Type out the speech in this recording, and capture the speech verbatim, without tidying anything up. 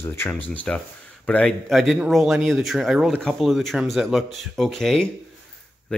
The trims and stuff. But I, I didn't roll any of the trim. I rolled a couple of the trims that looked okay.